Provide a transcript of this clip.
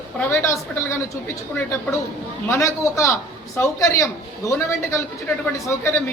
Private hospital కానీ చూపించుకునేటప్పుడు మనకు ఒక సౌకర్యం, గవర్నమెంట్ కల్పించేటటువంటి సౌకర్యం.